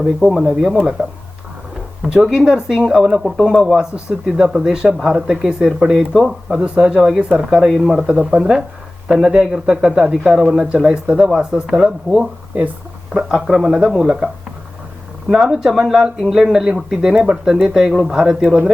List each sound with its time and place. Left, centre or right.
0.0 s speech: centre
2.0 s a man's voice: centre
8.0 s a man's voice: centre
15.3 s a man's voice: centre